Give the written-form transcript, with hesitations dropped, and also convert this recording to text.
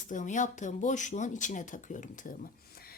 Fıstığımı yaptığım boşluğun içine takıyorum tığımı.